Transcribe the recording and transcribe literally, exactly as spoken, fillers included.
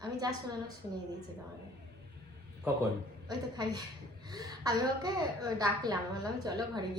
আমি যা শোনানোর শুনিয়ে দিয়েছি তোমাকে। কখন? ওই তো খাই, আমি ওকে ডাকলাম, বললাম চলো ঘরে।